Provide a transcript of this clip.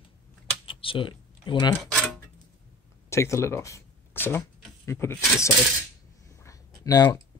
So you want to take the lid off, like so, and put it to the side. Now,